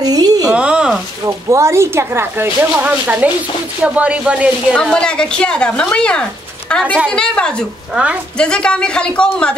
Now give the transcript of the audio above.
हां। वो बड़ी केकरा कहै छै? हम त नहीं सोच के बड़ी बनेलियै। हम बना के खिया देब ना मैया, अहाँ बेसी नहीं बाजू। जे जे काम खाली कहू मात्र।